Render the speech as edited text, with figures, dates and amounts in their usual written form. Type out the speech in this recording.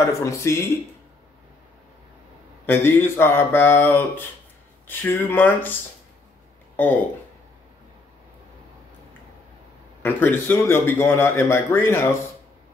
From seed, and these are about 2 months old. And pretty soon they'll be going out in my greenhouse.